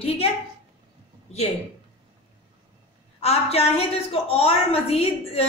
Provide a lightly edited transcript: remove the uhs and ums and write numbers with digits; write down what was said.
ठीक है। ये आप चाहें तो इसको और मज़ीद।